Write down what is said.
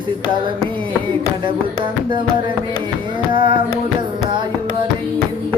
தவமே கடவுள் தந்த வரமே, முதல் ஆயுள் வரை.